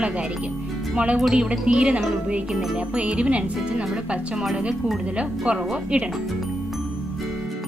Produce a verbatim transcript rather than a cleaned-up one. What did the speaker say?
മുളകായിരിക്കും. മുളക് പൊടി ഇവിടെ തീരെ നമ്മൾ ഉപയോഗിക്കുന്നില്ല. അപ്പോൾ എരിവിനനുസരിച്ച് നമ്മൾ പച്ചമുളക് കൂടുതലോ കുറവോ ഇടണം.